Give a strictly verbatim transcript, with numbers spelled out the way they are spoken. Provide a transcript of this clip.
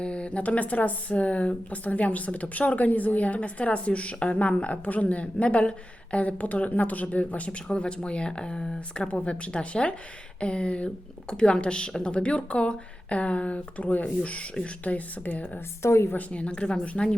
Natomiast teraz postanowiłam, że sobie to przeorganizuję. Natomiast teraz już mam porządny mebel po to, na to, żeby właśnie przechowywać moje skrapowe przydasie. Kupiłam też nowe biurko, które już, już tutaj sobie stoi, właśnie nagrywam już na nim.